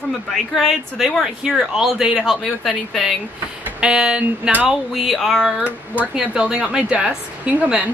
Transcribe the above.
From a bike ride, so they weren't here all day to help me with anything. And now we are working at building up my desk. You can come in.